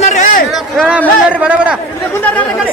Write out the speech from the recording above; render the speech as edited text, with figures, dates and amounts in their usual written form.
ಬಡ ಬಡ.